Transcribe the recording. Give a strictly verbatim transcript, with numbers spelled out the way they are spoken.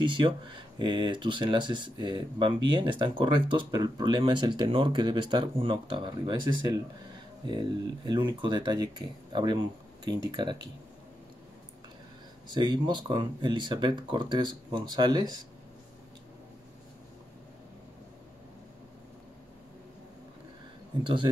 Eh, tus enlaces eh, van bien, están correctos, pero el problema es el tenor, que debe estar una octava arriba. Ese es el, el, el único detalle que habríamos que indicar aquí. Seguimos con Elizabeth Cortés González. Entonces,